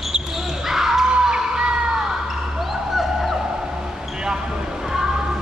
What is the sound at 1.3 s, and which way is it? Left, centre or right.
Music, centre.